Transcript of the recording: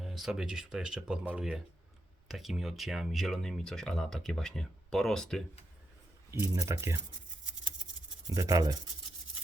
Sobie gdzieś tutaj jeszcze podmaluję takimi odcieniami zielonymi, coś ala takie właśnie porosty i inne takie detale.